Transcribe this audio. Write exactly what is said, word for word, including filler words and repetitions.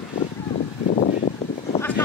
Let's go.